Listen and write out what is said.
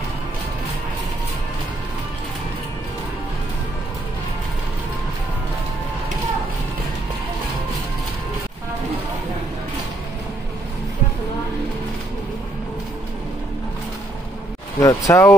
We got towel.